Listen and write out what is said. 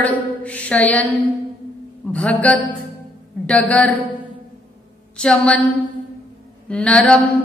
शयन, भगत, डगर, चमन, नरम।